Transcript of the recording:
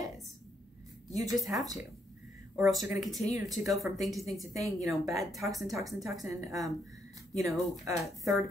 is. You just have to, or else you're going to continue to go from thing to thing to thing, bad toxin, toxin, toxin, third.